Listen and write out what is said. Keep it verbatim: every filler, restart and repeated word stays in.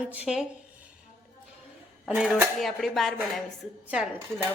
છે અને રોટલી આપણે બહાર બનાવીશું. ચાલો, ચૂલા.